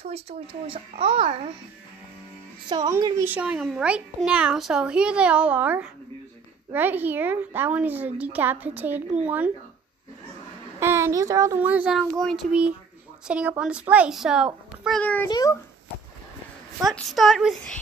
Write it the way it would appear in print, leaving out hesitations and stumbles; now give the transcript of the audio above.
Toy Story toys are. So I'm going to be showing them right now. So here they all are. Right here. That one is a decapitated one. And these are all the ones that I'm going to be setting up on display. So further ado, let's start with